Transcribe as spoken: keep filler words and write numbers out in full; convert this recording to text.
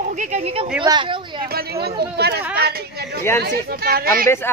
Di ba? Di ba ningon kung para pare nga Yan si Ambes.